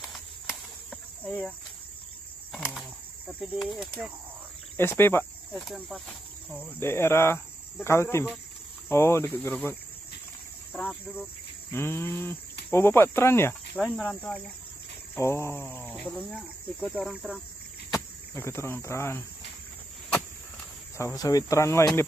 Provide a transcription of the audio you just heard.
Iya. Oh. Tapi di SP. SP, Pak? SP 4. Oh, daerah Kaltim. Grogot. Oh, dekat Grogot. Trans dulu. Oh, Bapak Tran ya? Lain merantau aja. Oh. Sebelumnya ikut orang Trans. Ikut orang Tran. Sawit Tran lah ini.